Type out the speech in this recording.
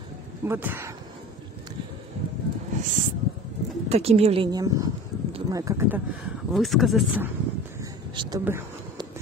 Вот с таким явлением. Думаю, как это высказаться, чтобы.